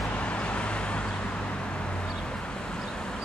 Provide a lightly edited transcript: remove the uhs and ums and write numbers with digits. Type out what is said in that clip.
(no speech)